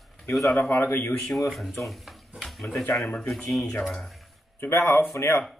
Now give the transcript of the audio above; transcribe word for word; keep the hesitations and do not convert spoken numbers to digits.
油炸的话，那个油腥味很重，我们在家里面就浸一下吧。准备好辅料。